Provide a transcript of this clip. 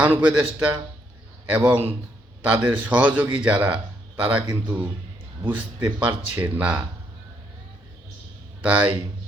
উপদেষ্টা এবং তাদের সহযোগী যারা, তারা কিন্তু বুঝতে পারছে না। তাই।